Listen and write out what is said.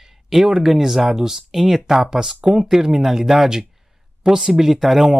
e organizados em etapas com terminalidade, possibilitarão